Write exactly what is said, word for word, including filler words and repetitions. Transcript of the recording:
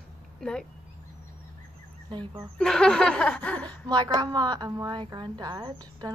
No. Neither. My grandma and my granddad don't.